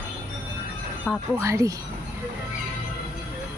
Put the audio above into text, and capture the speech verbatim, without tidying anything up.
Papuhari.